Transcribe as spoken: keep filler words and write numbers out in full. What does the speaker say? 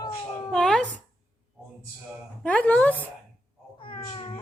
Was? Und äh, Was los? Auch ein bisschen.